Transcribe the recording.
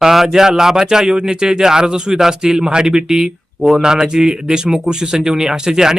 ज्या लाभाच्या योजनेचे जे अर्ज सुविधा असतील, महाडीबीटी व नानाजी देशमुख कृषी संजीवनी असे जे अनेक.